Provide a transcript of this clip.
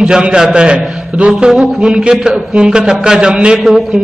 जम जाता है। तो दोस्तों वो खून का थक्का जमने को, खून